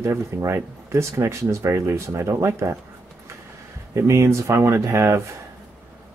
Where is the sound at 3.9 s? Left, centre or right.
Right.